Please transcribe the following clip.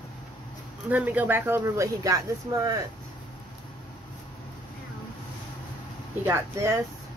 Let me go back over what he got this month. He got this.